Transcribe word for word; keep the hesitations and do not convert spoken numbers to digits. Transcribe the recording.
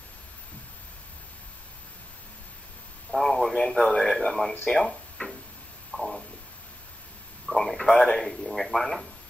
Estamos volviendo de la mansión con, con mis padres y mi hermano.